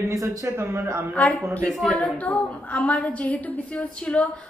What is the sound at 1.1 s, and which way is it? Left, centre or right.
Speech, left.